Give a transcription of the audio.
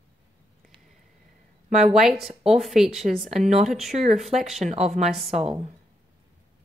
My weight or features are not a true reflection of my soul.